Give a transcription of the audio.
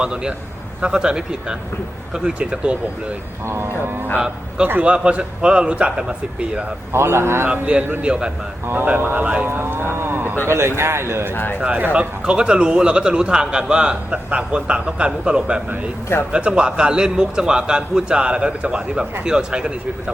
ตัวเนี้ยถ้าเข้าใจไม่ผิดนะ ก็คือเขียนจากตัวผมเลย อ๋อ ครับ ก็คือว่าเพราะเรารู้จักกันมา10 ปีแล้วครับ อ๋อเหรอฮะ ครับเรียนรุ่นเดียวกันมาตั้งแต่มหาลัยครับ ก็เลยง่ายเลย ใช่แล้วเขาก็จะรู้เราก็จะรู้ทางกันว่าต่างคนต่างต้องการมุกตลกแบบไหน ครับ และจังหวะการเล่นมุกจังหวะการพูดจาอะไรก็เป็นจังหวะที่แบบที่เราใช้กันในชีวิตประจำ